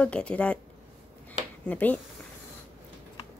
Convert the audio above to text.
We'll get to that in a bit.